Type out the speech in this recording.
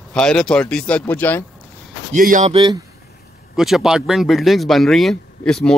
Higher authorities तक पहुँचाएँ। ये यहाँ पे कुछ अपार्टमेंट बिल्डिंग्स बन रही हैं इस।